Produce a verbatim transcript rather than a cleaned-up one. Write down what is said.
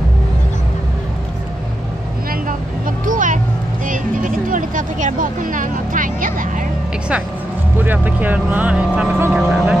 Men vad, vad då? Det är, det är väldigt dåligt att attackera bakom när han har taggat där. Exakt. Borde jag attackera någon annan framifrån kanske, eller?